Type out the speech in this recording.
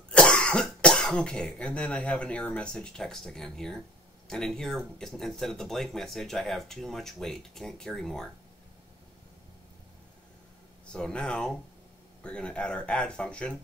Okay, and then I have an error message text again here. And in here, instead of the blank message, I have too much weight, can't carry more. So now we're going to add our add function.